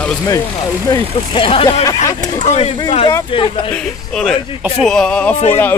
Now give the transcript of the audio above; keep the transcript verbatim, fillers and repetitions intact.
That was me. That was me. That was me, I thought, I, I thought that.